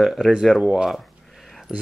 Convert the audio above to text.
reservoir.